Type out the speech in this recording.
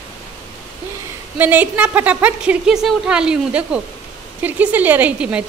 मैंने इतना फटाफट खिड़की से उठा ली हूँ, देखो खिड़की से ले रही थी मैं।